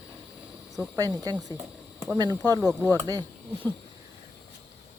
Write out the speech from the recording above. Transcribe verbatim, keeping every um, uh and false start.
สุกไปนี่จังสิว่าแม่นพ่อลวกๆเด้